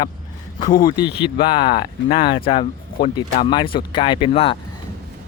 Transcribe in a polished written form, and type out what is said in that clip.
คู่ที่คิดว่าน่าจะคนติดตามมากที่สุดกลายเป็นว่า